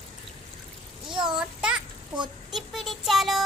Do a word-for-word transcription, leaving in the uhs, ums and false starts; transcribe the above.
ഈ ഓട്ട പൊത്തിപ്പിടിച്ചാലോ?